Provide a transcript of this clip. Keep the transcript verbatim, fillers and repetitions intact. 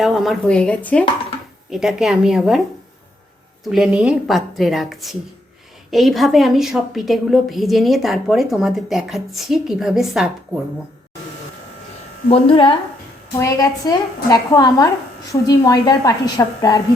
এটাও আমার হয়ে গেছে। এটাকে আমি আবার তুলে নিয়ে পাত্রে রাখছি। এইভাবে আমি সব পিঠেগুলো ভেজে নিয়ে তারপরে তোমাদের দেখাচ্ছি কিভাবে সার্ভ করব। বন্ধুরা, হয়ে গেছে দেখো আমার সুজি ময়দার পাটিসাপটা। আর।